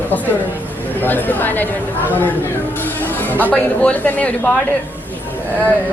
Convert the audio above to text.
അപ്പൊ ഇതുപോലെ തന്നെ ഒരുപാട്.